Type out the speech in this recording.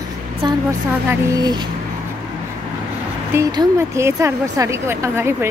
4 वर्ष अगाडि त्यही ठाउँमा थिएँ, 4 वर्ष अगाडि।